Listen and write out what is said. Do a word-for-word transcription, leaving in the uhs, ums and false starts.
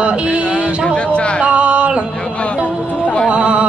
一手拉冷。